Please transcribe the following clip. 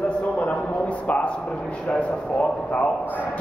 Mano, arrumou um espaço pra gente tirar essa foto e tal.